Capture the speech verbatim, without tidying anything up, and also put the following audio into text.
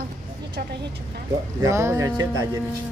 Giờ có nhà chết tại gì.